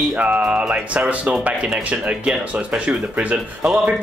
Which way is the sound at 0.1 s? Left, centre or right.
Centre.